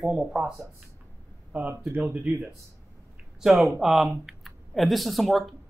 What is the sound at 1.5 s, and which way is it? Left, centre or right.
Speech, right.